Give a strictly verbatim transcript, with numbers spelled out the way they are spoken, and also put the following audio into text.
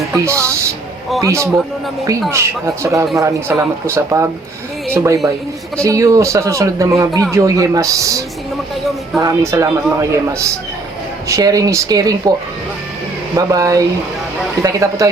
Peace Facebook page at saka maraming salamat po sa pag subaybay. See you sa susunod na mga video, Yemas. Maraming salamat, mga Yemas. Sharing is caring po. Bye bye. Kita-kita po tayo.